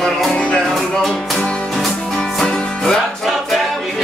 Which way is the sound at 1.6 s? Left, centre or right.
Centre.